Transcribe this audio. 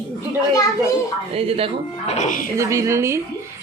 এই যে দেখো, এই যে বিল্লি।